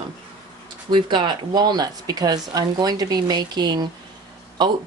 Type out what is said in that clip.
We've got walnuts because I'm going to be making oat